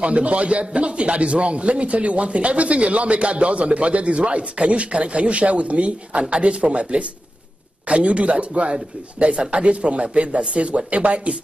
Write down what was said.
On the budget that is wrong. Let me tell you one thing. Everything a lawmaker does on the budget is right. Can you share with me an adage from my place? Can you do that? Go ahead, please. There is an adage from my place that says whatever is